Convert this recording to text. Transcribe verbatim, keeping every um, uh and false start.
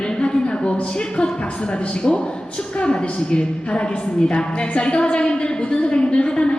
확인하고 실컷 박수 받으시고 축하 받으시길 바라겠습니다. 네. 자, 리더 사장님들, 모든 사장님들 하단.